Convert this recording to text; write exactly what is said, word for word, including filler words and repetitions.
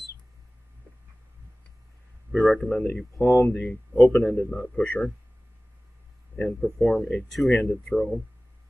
We recommend that you palm the open-ended knot pusher and perform a two-handed throw.